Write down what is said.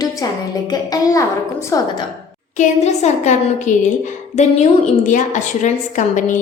YouTube ചാനലിലേക്ക് എല്ലാവർക്കും സ്വാഗതം. കേന്ദ്ര സർക്കാരിനു കീഴിൽ the New India Assurance Company.